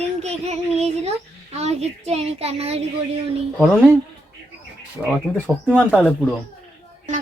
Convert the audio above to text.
দিনকে এখানে নিয়েছিল, আমার কিচ্ছু হয়নি, কান্নাকাটি করিও নি। করনি? বাবা, তুমি তো শক্তিমান তাহলে পুরো।